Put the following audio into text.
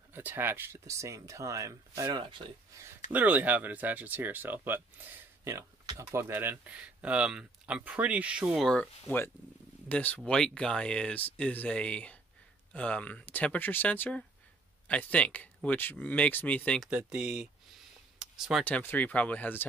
attached at the same time. I don't actually literally have it attached, it's here still, but you know, I'll plug that in. I'm pretty sure what this white guy is a temperature sensor, I think, which makes me think that the SmarTemp 3 probably has a